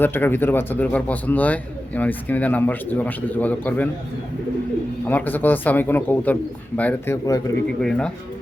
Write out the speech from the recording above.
টাকার ভিতরে বাচ্চাদের কারো পছন্দ হয়, আমার স্ক্রিনে দেওয়া নাম্বার আমার সাথে যোগাযোগ করবেন। আমার কাছে কথা হচ্ছে, আমি কোনো কবুতর বাইরে থেকে ক্রয় করে বিক্রি করি না।